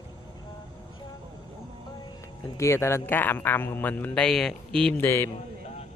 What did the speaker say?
Bên kia ta lên cá ầm ầm, mình bên đây im điềm.